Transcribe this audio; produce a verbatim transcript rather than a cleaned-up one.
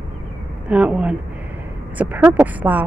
That one is a purple flower.